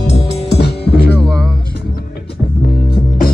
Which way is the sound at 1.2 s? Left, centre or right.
Centre.